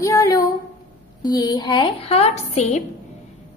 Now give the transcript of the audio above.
Yellow. ये है heart shape.